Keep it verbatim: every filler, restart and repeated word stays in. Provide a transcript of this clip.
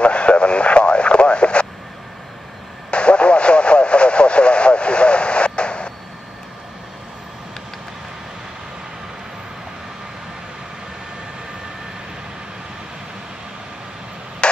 Seven five. Goodbye. One two one seven five, four seven five two, bye.